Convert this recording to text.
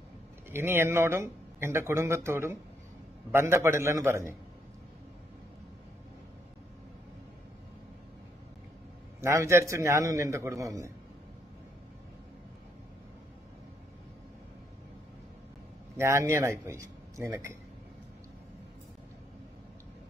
ഇനി എന്നോടും എന്റെ കുടുംബത്തോടും ബന്ധപ്പെടില്ലെന്ന് പറഞ്ഞു. ഞാൻ വിചാരിച്ചു ഞാനും നിന്റെ കുടുംബം. ഞാൻ അന്യനായിപ്പോയി നിനക്ക്.